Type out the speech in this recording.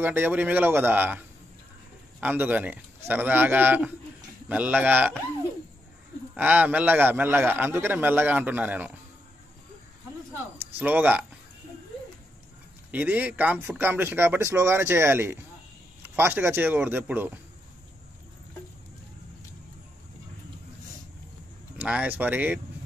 అంటే ఎవరు మిగలవు కదా, అందుకని సరదాగా మెల్లగా, మెల్లగా మెల్లగా, అందుకనే మెల్లగా అంటున్నా నేను, స్లోగా. ఇది ఫుడ్ కాంపిటీషన్ కాబట్టి స్లోగానే చేయాలి, ఫాస్ట్గా చేయకూడదు ఎప్పుడు. Nice for it.